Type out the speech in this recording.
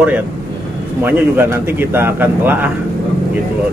Ya, semuanya juga nanti kita akan telaah gitu loh.